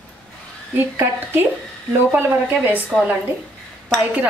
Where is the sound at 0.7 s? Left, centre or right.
Right.